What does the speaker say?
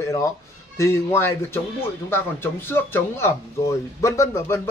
Nó. Thì ngoài việc chống bụi, chúng ta còn chống xước, chống ẩm rồi vân vân và vân vân.